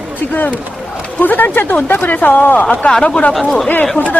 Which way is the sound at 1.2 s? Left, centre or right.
Left.